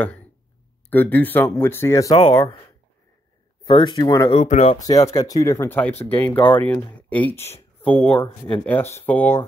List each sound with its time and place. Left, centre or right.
0.8 s speech: centre
3.6 s speech: centre
4.4 s speech: left
4.7 s speech: centre